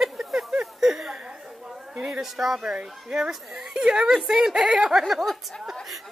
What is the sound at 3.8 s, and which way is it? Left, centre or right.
Speech, right.